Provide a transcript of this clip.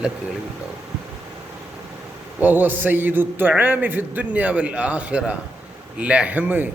കേൾവിണ്ടാവും. വഹുവ സയ്യിദു ത്വആമി ഫിദ്ദുന്യാ വൽ ആഖിറ. ലഹ്മ്.